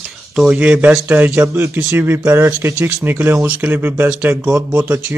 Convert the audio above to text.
तो ये बेस्ट है। जब किसी भी पैरट्स के चिक्स निकले हों उसके लिए भी बेस्ट है, ग्रोथ बहुत अच्छी।